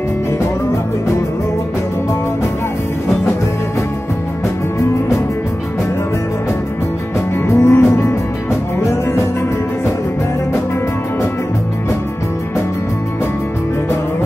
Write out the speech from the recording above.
We're gonna rock, we're gonna roll till the morning light, because I'm ready. And I'm able. Ooh, I'm willing and I'm able, so you better come along with me. We're gonna